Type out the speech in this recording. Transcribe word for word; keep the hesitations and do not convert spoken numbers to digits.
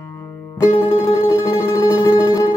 (no speech)